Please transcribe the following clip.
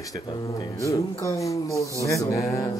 してたっていう。循環のそうですね。